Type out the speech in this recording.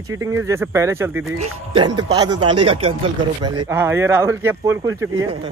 Cheating नहीं जैसे पहले चलती थी। 10th पास साले का कैंसिल करो पहले। हाँ ये राहुल की अब पोल खुल चुकी है।